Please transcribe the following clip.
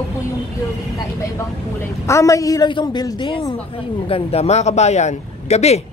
Po yung building na iba-ibang kulay. Ah, may ilaw itong building. Yes po. Ay, maganda. Mga kabayan, gabi.